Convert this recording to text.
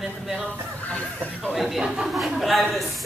In the middle? I have no idea. But I was